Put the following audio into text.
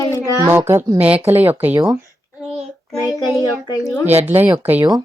మేకల యొక్కయు, మేకల యొక్కయు, ఎడ్ల యొక్కయు.